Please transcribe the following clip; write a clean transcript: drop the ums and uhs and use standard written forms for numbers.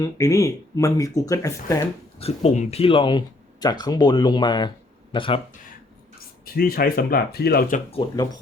ไอ้นี่มันมี Google Assistant คือปุ่มที่ลองจากข้างบนลงมานะครับ ที่ใช้สำหรับที่เราจะกดแล้ว